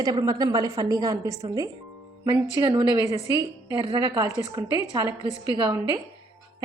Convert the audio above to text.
మాత్రం భలే ఫన్నీగా అనిపిస్తుంది. మంచిగా నూనె వేసేసి ఎర్రగా కాల్చేసుకుంటే చాలా క్రిస్పీగా ఉండే.